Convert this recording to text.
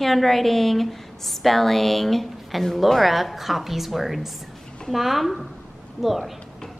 Handwriting, spelling, and Laura copies words. Mom, Laura.